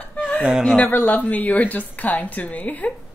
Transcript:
No. You never loved me, you were just kind to me.